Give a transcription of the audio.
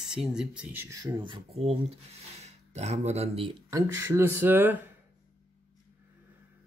1070, schön verchromt. Da haben wir dann die Anschlüsse.